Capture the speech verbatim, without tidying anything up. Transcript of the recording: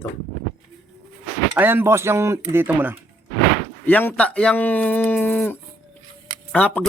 Ayan boss, yung dito muna. Yang ta, yang ah, pag